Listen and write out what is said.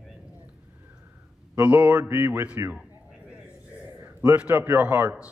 The Lord be with you. Lift up your hearts.